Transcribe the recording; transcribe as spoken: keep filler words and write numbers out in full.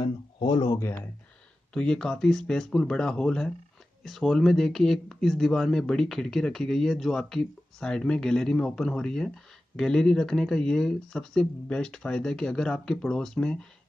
Hall हो गया है। तो ये काफ़ी स्पेसफुल बड़ा हॉल है। इस हॉल में देखिए एक इस दीवार में बड़ी खिड़की रखी गई है जो आपकी साइड में गैलरी में ओपन हो रही है। गैलरी रखने का ये सबसे बेस्ट फ़ायदा है कि अगर आपके पड़ोस में।